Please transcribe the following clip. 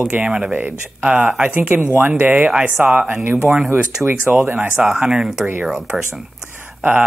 Gamut of age. I think in one day I saw a newborn who was 2 weeks old and I saw a 103-year-old person.